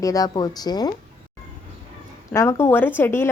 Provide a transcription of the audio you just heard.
வேண்டியதாக போச்சு. நமக்கு ஒரு செடியில்.